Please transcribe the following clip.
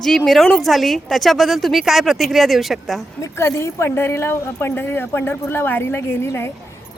जी मिरवणूक झाली त्याच्याबद्दल तुम्ही काय प्रतिक्रिया देऊ शकता? मी कधीही पंढरपूरला वारीला गेली नाही.